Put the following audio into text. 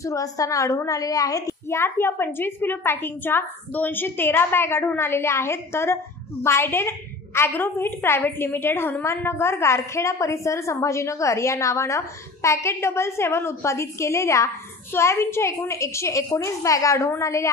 सुरू असताना आढळून आलेले आहेत. यात या 25 किलो पॅकिंगच्या 213 बॅग आढळून आलेल्या आहेत. तर Biden Agrovet private limited, Hanumannagar, Garkheda परिसर, संभाजीनगर या नावानं पॅकेट 77 उत्पादित केलेल्या सोयाबीनच्या एकूण 119 बॅगा आढळून आलेल्या.